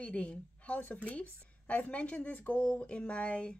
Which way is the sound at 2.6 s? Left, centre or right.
Left.